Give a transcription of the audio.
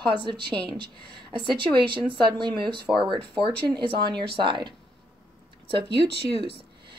Positive change. A situation suddenly moves forward. Fortune is on your side. So if you choose